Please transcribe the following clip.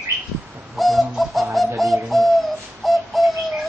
ผมว่ามันตายมันจะดีกันนี่